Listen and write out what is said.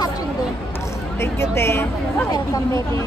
Thank you, te. Welcome, baby.